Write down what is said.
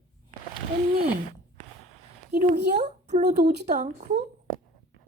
언니, 이러기야? 불러도 오지도 않고?